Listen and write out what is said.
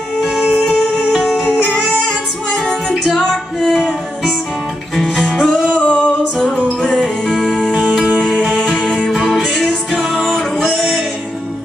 It's when the darkness rolls away. Well, it's gone away.